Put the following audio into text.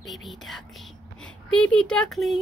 Baby duck. Baby duckling.